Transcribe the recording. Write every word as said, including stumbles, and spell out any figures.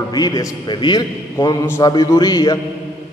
Olvides pedir con sabiduría.